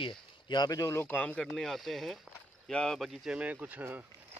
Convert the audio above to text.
यहाँ पे जो लोग काम करने आते हैं या बगीचे में कुछ।